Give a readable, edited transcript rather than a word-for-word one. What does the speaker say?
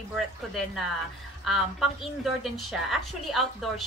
Favorite ko din na pang-indoor din siya. Actually, outdoor.